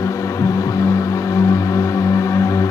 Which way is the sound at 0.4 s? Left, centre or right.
Left.